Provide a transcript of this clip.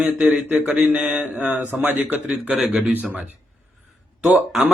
તે રીતે કરીને સમાજ એકત્રિત કરે, ગઢવી સમાજ, તો આમાં.